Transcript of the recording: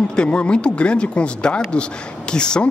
Um temor muito grande com os dados que são